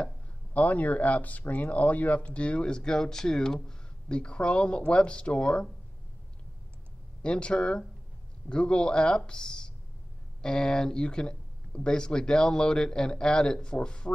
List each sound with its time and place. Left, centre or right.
0.5 s speech: centre
7.2 s speech: centre